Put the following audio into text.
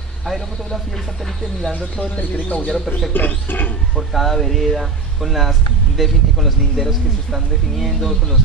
Aerofotografía y satélite mirando todo el territorio de Cabuyaro perfectamente, por cada vereda, con los linderos que se están definiendo, con los